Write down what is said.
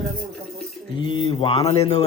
ఈ వానలేందో.